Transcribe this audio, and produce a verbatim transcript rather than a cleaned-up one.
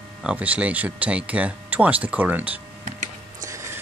Obviously it should take uh, twice the current.